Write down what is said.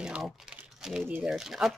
Maybe there's an